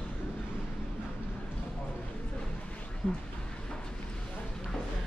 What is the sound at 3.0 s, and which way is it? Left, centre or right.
Speech, centre.